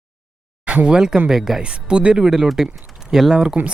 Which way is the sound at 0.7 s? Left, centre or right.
Right.